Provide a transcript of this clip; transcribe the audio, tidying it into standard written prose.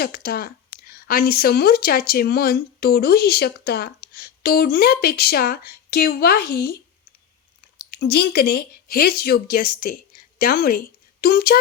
शकता आणि समोरच्याचे मन तोडूही शकता. तोडण्यापेक्षा केव्हाही जिंकणे हेच योग्य असते. त्यामुळे तुमच्या.